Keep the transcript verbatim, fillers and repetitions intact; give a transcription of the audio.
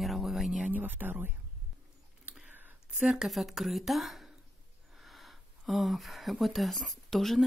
Мировой войне, а не во Второй. Церковь открыта. Вот тоже.